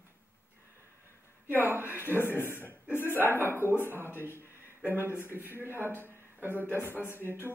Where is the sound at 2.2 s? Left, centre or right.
Left.